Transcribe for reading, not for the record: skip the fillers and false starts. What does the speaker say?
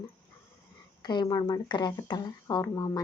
ಕೈ ಮಾಡಿ ಮಾಡಿ ಕರೆಯಾಕತ್ತಾಳ ಅವ್ರ ಮಾಮ.